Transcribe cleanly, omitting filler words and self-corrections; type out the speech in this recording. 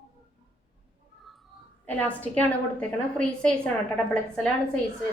Elastic ആണ് കൊടുത്തേക്കണത്. Free size ആണ് കേട്ടോ. XXL ആണ് സൈസ്.